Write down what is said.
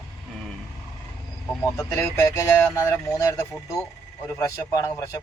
ഇപ്പം മൊത്തത്തിൽ പാക്കേജ് ആയ അന്നേരം 3 നേരത്തെ ഫുഡും ഒരു ഫ്രഷപ്പ് ആണെങ്കിൽ ഫ്രഷപ്പ്.